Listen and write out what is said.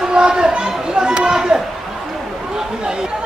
Simu yake. Simu yake.